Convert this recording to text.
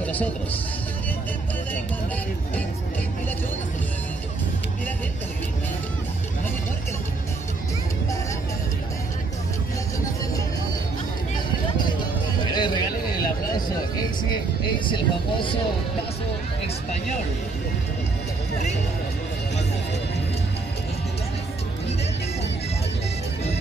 Nosotros. Bueno, regalen el aplauso. Ese es el famoso paso español.